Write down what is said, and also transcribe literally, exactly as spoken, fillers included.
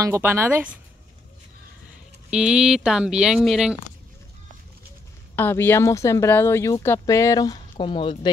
Mango panadés. Y también, miren, habíamos sembrado yuca, pero como de